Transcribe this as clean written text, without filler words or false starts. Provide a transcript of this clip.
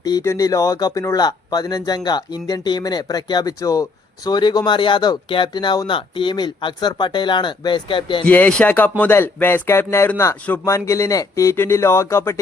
T20 ലോകകപ്പിനുള്ള 15 അംഗ Indian ടീമിനെ പ്രഖ്യാപിച്ചു. സൂര്യകുമാർ യാദവ് ക്യാപ്റ്റനാവുന്ന ടീമിൽ Axar പട്ടേലാണ് vice captain. Asia cup മുതൽ വൈസ് ക്യാപ്റ്റനായിരുന്ന ശുഭ്മാൻ ഗില്ലിനെ T20 ലോകകപ്പ്.